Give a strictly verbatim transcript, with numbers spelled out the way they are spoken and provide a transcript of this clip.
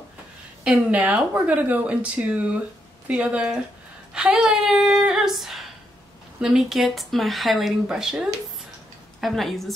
And now we're gonna go into the other highlighters. Let me get my highlighting brushes. I have not used this.